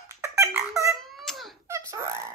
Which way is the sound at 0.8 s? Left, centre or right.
Centre.